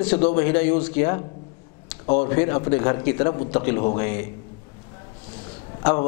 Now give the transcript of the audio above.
से 2 महीना यूज़ किया और फिर अपने घर की तरफ मुंतकिल हो गए। अब।